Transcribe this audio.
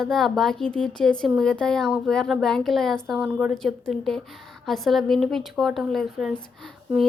కదా, బాకీ తీర్చేసి మిగతా ఆమె పేరున బ్యాంకులో వేస్తామని కూడా చెప్తుంటే అసలు వినిపించుకోవటం లేదు ఫ్రెండ్స్.